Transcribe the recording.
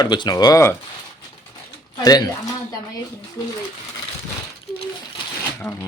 పట్టుకొచ్చినావు? అదే. అమ్మ జమ చేసింది స్కూల్ పోయి.